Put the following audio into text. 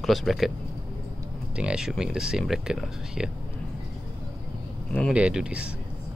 Close bracket. I think I should make the same bracket here. Normally I do this.